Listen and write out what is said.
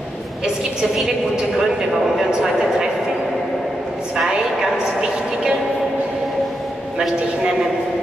Es gibt sehr viele gute Gründe, warum wir uns heute treffen. Zwei ganz wichtige möchte ich nennen.